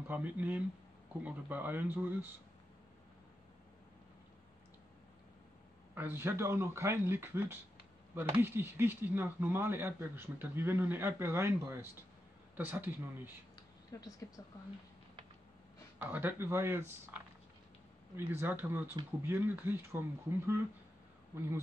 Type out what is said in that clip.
Ein paar mitnehmen. Gucken, ob das bei allen so ist. Also ich hatte auch noch kein Liquid, was richtig, richtig nach normale Erdbeer geschmeckt hat. Wie wenn du eine Erdbeer reinbeißt. Das hatte ich noch nicht. Ich glaube, das gibt's auch gar nicht. Aber das war jetzt, wie gesagt, haben wir zum Probieren gekriegt vom Kumpel. Und ich muss